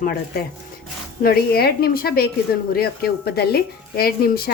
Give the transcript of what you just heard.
ಮಾಡುತ್ತೆ. ನೋಡಿ, 2 ನಿಮಿಷ ಬೇಕು ಇದನ್ನು ಹುರಿಯೋಕ್ಕೆ. ಉಪ್ಪದಲ್ಲಿ 2 ನಿಮಿಷ.